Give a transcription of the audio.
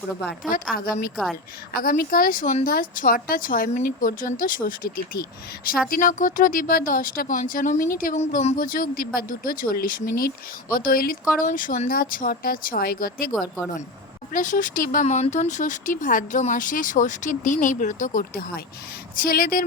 শুক্রবার, অর্থাৎ আগামীকাল সন্ধ্যা 6টা 6 মিনিট পর্যন্ত ষষ্ঠী তিথি। স্বাতী নক্ষত্র দিবা 10টা 55 মিনিট এবং ব্রহ্মযোগ দিবা 2টো 40 মিনিট ও তৈলিতকরণ সন্ধ্যা 6টা 6 গতে গড়করণ। ষষ্ঠী বা মন্থন ষষ্ঠী ভাদ্র মাসে ষষ্ঠীর দিন এই ব্রত করতে হয়। ছেলেদের।